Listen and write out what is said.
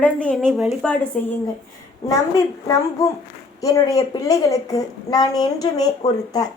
தொடர்ந்து என்னை வழிபாடு செய்யுங்கள். நம்பும் என்னுடைய பிள்ளைகளுக்கு நான் என்றுமே ஒரு தாய்.